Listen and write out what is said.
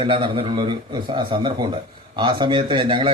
എല്ലാം നടന്നിട്ടുള്ളൊരു സന്ദർഭമുണ്ട്. ആ സമയത്ത് ഞങ്ങൾ.